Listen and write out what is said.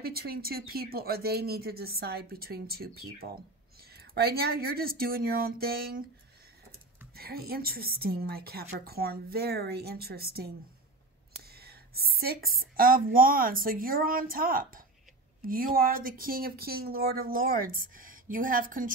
Between two people, or they need to decide between two people. Right now, you're just doing your own thing. Very interesting, my Capricorn. Very interesting. Six of Wands. So you're on top. You are the King of Kings, Lord of Lords. You have control.